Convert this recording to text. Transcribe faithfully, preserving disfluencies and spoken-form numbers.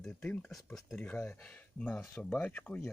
Дитинка спостерігає на собачку.